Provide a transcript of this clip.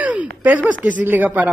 Πες μας και εσύ λίγα παραπάνω.